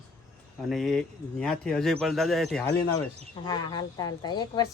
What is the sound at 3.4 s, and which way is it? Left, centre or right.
A woman's voice, centre.